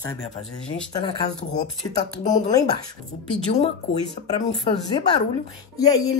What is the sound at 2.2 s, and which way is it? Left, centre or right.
Speech, left.